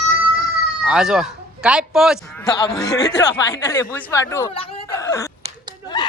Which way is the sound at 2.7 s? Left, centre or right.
Centre.